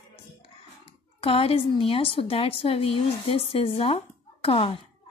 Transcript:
Car is near, so that's why we use this is a car.